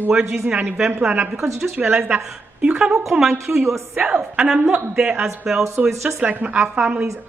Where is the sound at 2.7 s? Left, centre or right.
Centre.